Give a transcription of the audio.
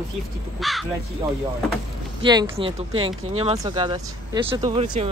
50 tu leci, oj, oj. Pięknie tu, pięknie, nie ma co gadać. Jeszcze tu wrócimy.